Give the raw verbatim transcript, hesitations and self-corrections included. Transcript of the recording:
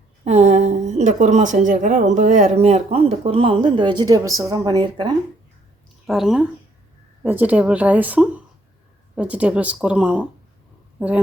இந்த குருமா செஞ்சுருக்கிறேன். ரொம்பவே அருமையாக இருக்கும். இந்த குருமா வந்து இந்த வெஜிடபிள்ஸில் தான் பண்ணியிருக்கிறேன். பாருங்கள், வெஜிடபிள் ரைஸும் வெஜிடபிள்ஸ் குருமாவும்.